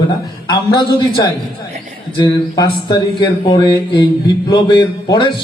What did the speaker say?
না। আমরা যদি চাই যে 5 তারিখের পরে এই বিপ্লবের পরের।